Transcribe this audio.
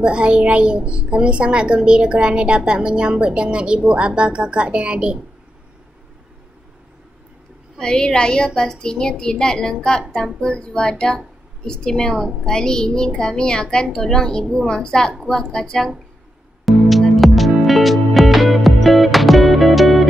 Hari Raya. Kami sangat gembira kerana dapat menyambut dengan ibu, abah, kakak dan adik. Hari Raya pastinya tidak lengkap tanpa juadah istimewa. Kali ini kami akan tolong ibu masak kuah kacang kami.